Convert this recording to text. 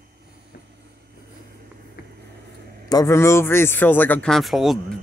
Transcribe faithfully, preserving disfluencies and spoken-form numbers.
Of the movies feels like a kind of old.